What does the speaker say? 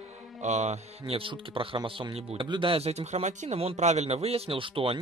Нет, шутки про хромосом не будет. Наблюдая за этим хроматином, он правильно выяснил, что они